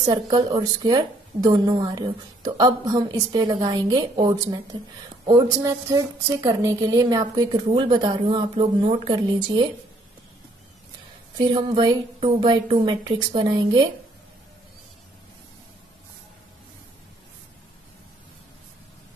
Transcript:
Circle और square दोनों आ रहे हो। तो अब हम इस पे लगाएंगे odds method. Odds method से करने के लिए मैं आपको एक रूल बता रही हूँ, आप लोग नोट कर लीजिए। फिर हम वही 2 by 2 matrix बनाएंगे।